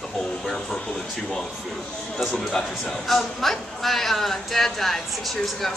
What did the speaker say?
The whole Wear Purple and To Wong Foo. Tell us a little bit about yourselves. My dad died 6 years ago.